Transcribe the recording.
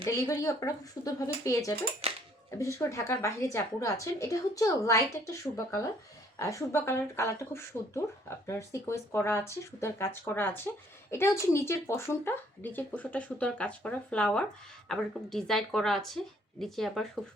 ডেলিভারিও আপনারা খুব সুন্দরভাবে পেয়ে যাবেন, বিশেষ করে ঢাকার বাইরে যে আপুরা আছেন। এটা হচ্ছে লাইট একটা সুরমা কালার। সুরমা কালারটা খুব সুন্দর, আপনার সিকোয়েন্স করা আছে, সুতার কাজ করা আছে। এটা হচ্ছে নিচের পোর্শনটা, নিচের পোর্শনটা সুতার কাজ করা, ফ্লাওয়ার, আবার এরকম ডিজাইন করা আছে নিচে, আবার খুব।